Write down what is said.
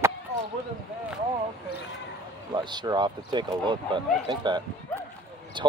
Oh, wooden there. Oh, okay. I'm not sure. I'll have to take a look, but I think that.